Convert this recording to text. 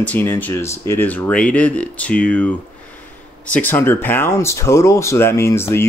Inches. It is rated to 600 pounds total, so that means the